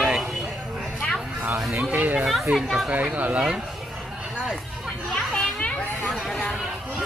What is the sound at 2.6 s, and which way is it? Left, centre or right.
Speech, centre.